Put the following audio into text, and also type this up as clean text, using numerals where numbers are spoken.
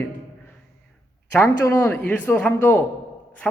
장조는 1소 3도.